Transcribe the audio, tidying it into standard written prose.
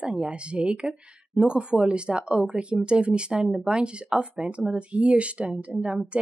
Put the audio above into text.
Jazeker. Nog een voordeel is daar ook dat je meteen van die snijdende bandjes af bent, omdat het hier steunt en daar meteen.